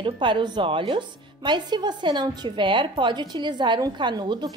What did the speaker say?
Para os olhos, mas se você não tiver, pode utilizar um canudo.